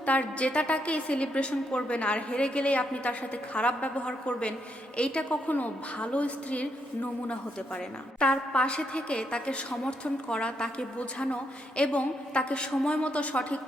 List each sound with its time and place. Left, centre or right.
0.0 s a woman's voice: left
4.0 s a woman's voice: left
5.5 s a woman's voice: left
6.0 s a woman's voice: left
8.2 s a woman's voice: left
10.9 s a woman's voice: left